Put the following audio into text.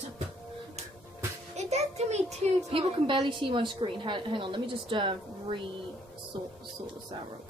It does to me two times. People can barely see my screen. Hang on, let me just re-sort this out real